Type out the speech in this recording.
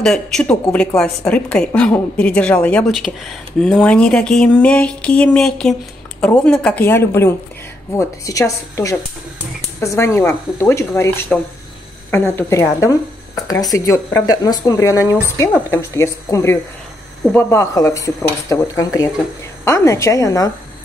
Да, чуток увлеклась рыбкой, передержала яблочки, но они такие мягкие-мягкие, ровно как я люблю. Вот, сейчас тоже позвонила дочь, говорит, что она тут рядом, как раз идет. Правда, на скумбрию она не успела, потому что я скумбрию убабахала всю просто, вот конкретно. А на чай она.